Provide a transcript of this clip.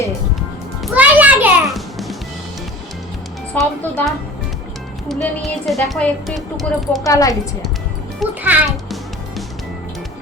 কই লাগে? সব তো দাঁত তুলে নিয়েছে, দেখো একটু একটু করে পোকা লাগছে। কোথায়?